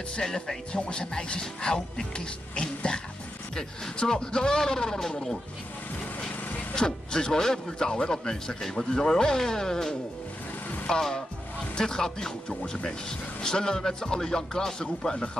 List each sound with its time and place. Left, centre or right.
0.1 s speech: centre
6.7 s speech: centre
13.4 s speech: centre